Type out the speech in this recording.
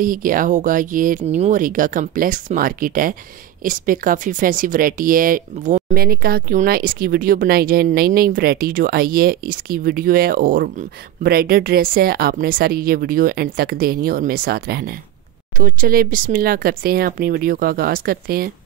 ही गया होगा, ये न्यू अरीगा कम्प्लेक्स मार्केट है। इस पे काफ़ी फैंसी वैरायटी है। वो मैंने कहा क्यों ना इसकी वीडियो बनाई जाए, नई नई वैरायटी जो आई है इसकी वीडियो है और ब्राइडल ड्रेस है। आपने सारी ये वीडियो एंड तक देखनी है और मेरे साथ रहना है। तो चले बिस्मिल्लाह करते हैं, अपनी वीडियो का आगाज़ करते हैं।